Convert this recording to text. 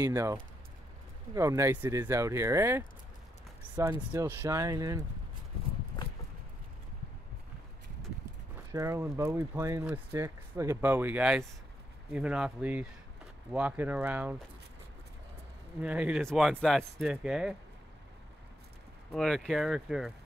Though. Look how nice it is out here, eh? Sun still shining. Cheryl and Bowie playing with sticks. Look at Bowie, guys. Even off leash, walking around. Yeah, he just wants that stick, eh? What a character.